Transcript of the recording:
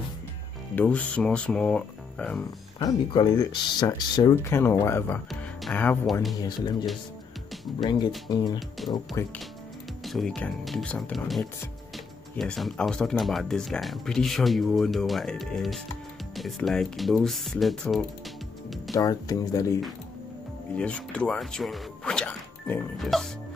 Those small, small, how do you call it, shuriken or whatever. I have one here, so let me just bring it in real quick so we can do something on it. Yes, I was talking about this guy. I'm pretty sure you all know what it is. It's like those little dart things that they just throw at you and then you just.